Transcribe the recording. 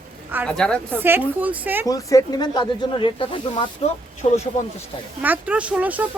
আর যারা set, full set? Full set নেবেন, তাদের জন্য রেটটা থাকবে মাত্র 1650 টাকা। মাত্র 1600।